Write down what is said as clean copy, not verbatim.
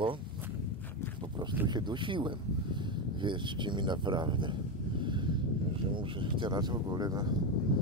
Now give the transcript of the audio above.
Po prostu się dusiłem. Wierzcie mi naprawdę, że muszę teraz w ogóle na.